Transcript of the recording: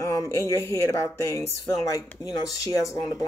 In your head about things, feeling like, you know, she has on the